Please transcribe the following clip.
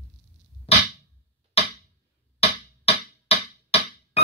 (no speech)